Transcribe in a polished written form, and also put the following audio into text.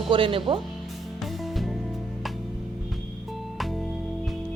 করে নেব।